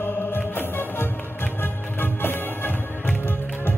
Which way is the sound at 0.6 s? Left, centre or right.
Left.